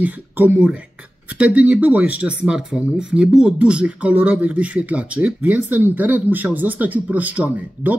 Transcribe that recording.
Komórek. Wtedy nie było jeszcze smartfonów, nie było dużych, kolorowych wyświetlaczy, więc ten internet musiał zostać uproszczony do